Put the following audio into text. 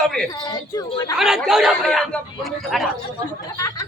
அட தேவடா பையா.